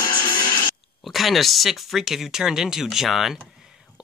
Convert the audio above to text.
What kind of sick freak have you turned into, John?